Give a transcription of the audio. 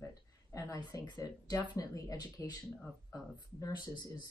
And I think that definitely education of nurses is